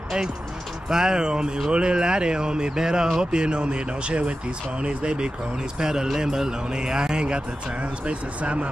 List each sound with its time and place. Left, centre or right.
0.8 s a man's voice: centre
8.1 s speech: right